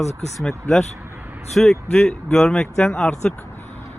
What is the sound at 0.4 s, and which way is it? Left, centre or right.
Speech, centre.